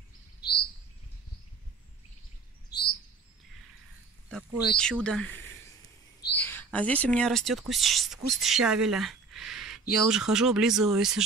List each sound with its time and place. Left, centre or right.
0.4 s chirp: left
4.3 s speech: centre
6.3 s speech: centre